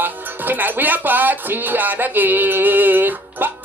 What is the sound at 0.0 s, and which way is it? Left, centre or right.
Speech, right.